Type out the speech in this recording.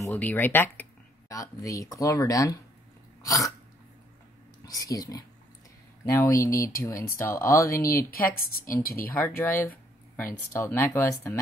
We'll be right back. Got the Clover done. Excuse me. Now we need to install all the needed kexts into the hard drive. We're installed macOS, the